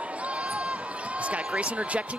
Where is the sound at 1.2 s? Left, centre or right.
Right.